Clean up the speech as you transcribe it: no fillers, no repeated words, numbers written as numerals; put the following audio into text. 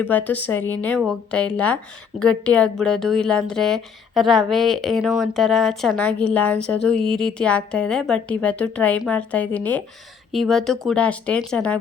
ಬಾತು ಸರಿಯೇ ಹೋಗ್ತಾಯಿಲ್ಲ, ಗಟ್ಟಿ ಆಗಿಬಿಡೋದು, ಇಲ್ಲಾಂದರೆ ರವೆ ಏನೋ ಒಂಥರ ಚೆನ್ನಾಗಿಲ್ಲ ಅನ್ಸೋದು, ಈ ರೀತಿ ಆಗ್ತಾಯಿದೆ. ಬಟ್ ಇವತ್ತು ಟ್ರೈ ಮಾಡ್ತಾಯಿದ್ದೀನಿ. ಇವತ್ತು ಕೂಡ ಅಷ್ಟೇ ಚೆನ್ನಾಗಿ.